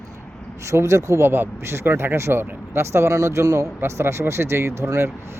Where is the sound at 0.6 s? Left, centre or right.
Right.